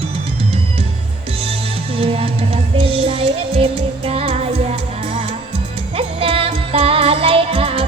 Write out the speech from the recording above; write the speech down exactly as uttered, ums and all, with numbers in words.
เหงื่อกระเซ็นไหลเต็มกายา และน้ำตาไหลอาบ